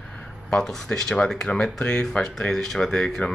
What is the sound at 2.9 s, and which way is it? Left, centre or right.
Speech, centre.